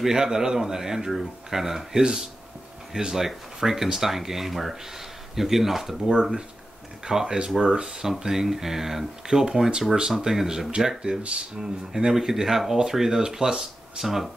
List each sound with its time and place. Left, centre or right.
0.0 s speech: centre